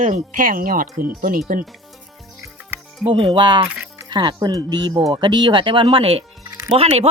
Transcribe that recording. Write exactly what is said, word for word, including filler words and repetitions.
งแท่งยอดขึ้นตัวนี้เพิ่น บ่ฮู้ว่าหากเพิ่นดีบ่ก็ดีอยู่ค่ะ แต่ว่ามันได้บ่ทันได้พอ